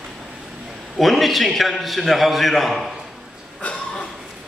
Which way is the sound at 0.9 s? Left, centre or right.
Centre.